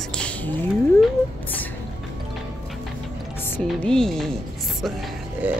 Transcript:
Cute sleeves.